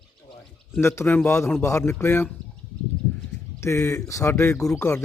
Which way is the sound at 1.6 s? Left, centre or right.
Left.